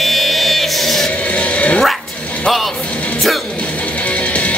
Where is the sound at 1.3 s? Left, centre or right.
Left.